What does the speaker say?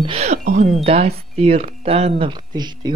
Und das.